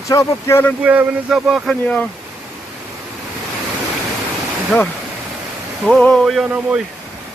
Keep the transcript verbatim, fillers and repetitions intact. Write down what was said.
Çabuk gelin bu evinize bakın ya. Ya. Oo yanam oy.